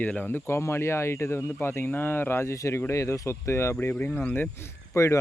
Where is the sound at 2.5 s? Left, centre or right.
Left.